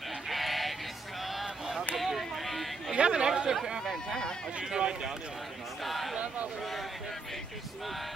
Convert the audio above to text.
We have an extra pair of antenna. I should ride down there in armor. I love all the little.